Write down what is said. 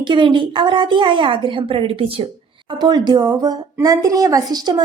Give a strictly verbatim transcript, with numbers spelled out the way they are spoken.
വേണ്ടി അവർ അതിയായ ആഗ്രഹം പ്രകടിപ്പിച്ചു. അപ്പോൾ ദ്യോവ് നന്ദിനിയെ വസിഷ്ഠ.